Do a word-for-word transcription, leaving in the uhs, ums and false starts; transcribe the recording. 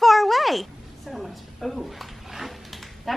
Far away. So much. Oh, that